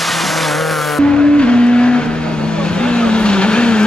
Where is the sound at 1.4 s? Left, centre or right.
Left.